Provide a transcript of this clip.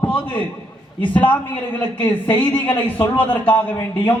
போது இஸ்லாமியர்களுக்கு செய்திகளை சொல்வதற்காக வேண்டியும்.